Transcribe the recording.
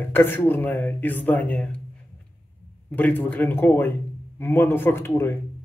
Кофюрное издание бритвы клинковой мануфактуры.